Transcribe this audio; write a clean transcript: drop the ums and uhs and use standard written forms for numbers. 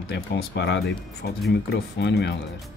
Um tempão parado aí por falta de microfone mesmo, galera.